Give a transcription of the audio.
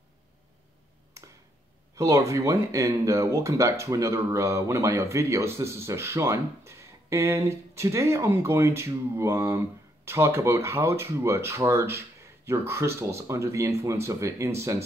Hello everyone, and welcome back to another one of my videos. This is Sean, and today I'm going to talk about how to charge your crystals under the influence of incense.